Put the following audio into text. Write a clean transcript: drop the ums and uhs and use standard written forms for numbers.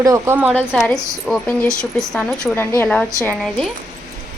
ఇప్పుడు ఒక్కో model saris open చేసి చూపిస్తాను, చూడండి ఎలా వచ్చాయి అనేది.